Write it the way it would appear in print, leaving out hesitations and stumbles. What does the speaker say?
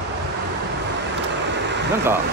なんか。